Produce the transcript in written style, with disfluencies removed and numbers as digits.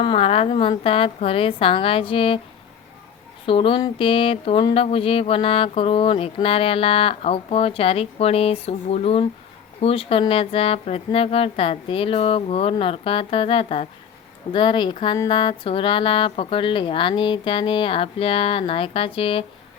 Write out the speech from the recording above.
महाराज म्हणतात, खरे सांगायचे सोडून ते तोंडपुजेपणा करून ऐकणाऱ्याला औपचारिकपणे बोलून खुश करण्याचा प्रयत्न करतात, ते लोक घोर नरकात जातात. जर एखाद्या चोराला पकडले आणि त्याने आपल्या नायकाचे.